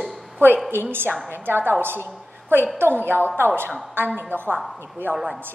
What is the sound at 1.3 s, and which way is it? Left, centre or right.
A woman's voice, right.